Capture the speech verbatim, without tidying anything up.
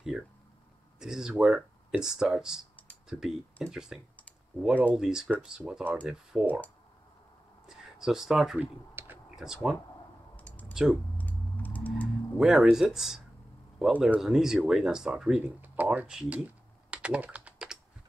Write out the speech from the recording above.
Here. This is where it starts to be interesting. What all these scripts, what are they for? So start reading. That's one. Two. Where is it? Well, there's an easier way than start reading. R G log.